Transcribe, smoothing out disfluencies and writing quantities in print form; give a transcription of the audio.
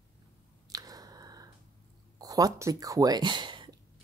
Coatlicue.